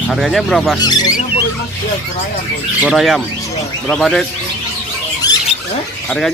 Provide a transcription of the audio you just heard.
Harganya berapa? Pur ayam. Berapa, Dit? Harganya?